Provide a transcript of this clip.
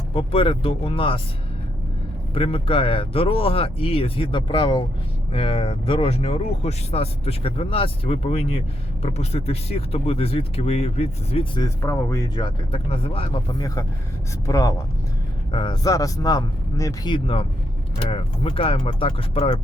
Попереду у нас примикає дорога, і згідно правил дорожнього руху 16.12 ви повинні пропустити всіх, хто буде звідси справа виїжджати. Так називаємо помеха справа. Зараз нам необхідно вмикаємо також правий.